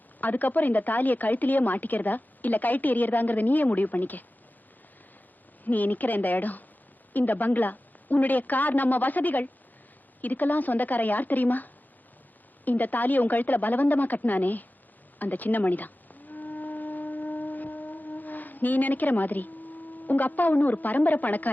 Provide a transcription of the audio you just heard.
அதுக்கப்புறம் இந்த தாலியை கழுத்திலேயே மாட்டிக்கிறதா இல்ல கழட்டி எறியறதாங்கிறத நீயே முடிவு பண்ணிக்க. நீ நிக்கிற இந்த இடம், இந்த பங்களா, உன்னுடைய கார், நம்ம வசதிகள், இதுக்கெல்லாம் சொந்தக்காரன் யார் தெரியுமா? இந்த தாலியை உன் கழுத்துல பலவந்தமா கட்டினானே அந்த சின்ன மணிதான். நீ நினைக்கிற மாதிரி உங்க அப்பா ஒண்ணும் ஒரு பரம்பரை பணக்காரன்.